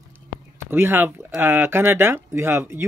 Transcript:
We have Canada, we have